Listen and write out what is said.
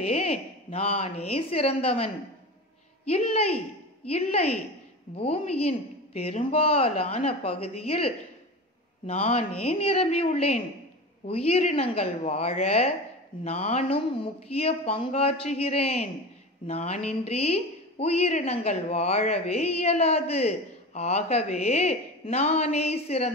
நானே சிறந்தவன். இல்லை, இல்லை, பூமியின் பெரும்பாலான பகுதியில் நானே நிரம்பியுள்ளேன். உயிரினங்கள் வாழ நானும் முக்கிய பங்காற்றுகிறேன். நானின்றி உயிரினங்கள் வாழவே இயலாது. ஆகவே நானே சிறந்த.